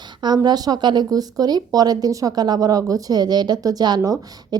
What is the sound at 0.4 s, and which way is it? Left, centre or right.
A woman's voice, right.